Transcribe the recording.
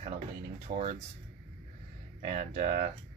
Kind of leaning towards. And